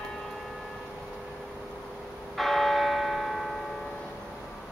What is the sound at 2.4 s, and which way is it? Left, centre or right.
Church bell, centre.